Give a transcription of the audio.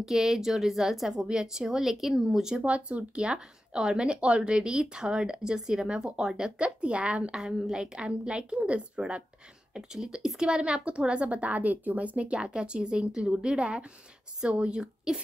उनके जो रिजल्ट्स है वो भी अच्छे हो, लेकिन मुझे बहुत सूट किया और मैंने ऑलरेडी थर्ड जो सीरम है वो ऑर्डर कर दिया है। I am liking this product actually. तो इसके बारे में आपको थोड़ा सा बता देती हूँ मैं, इसमें क्या क्या चीज़ें इंक्लूडेड है। So you if